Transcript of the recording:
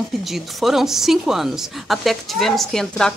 Pedido. Foram 5 anos, até que tivemos que entrar.